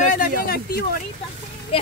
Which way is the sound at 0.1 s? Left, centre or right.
Left.